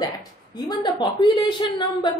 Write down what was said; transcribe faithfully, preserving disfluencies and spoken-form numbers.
That even the population number.